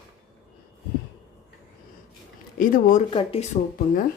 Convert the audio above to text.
இது ஒரு கட்டி சோப்புங்க.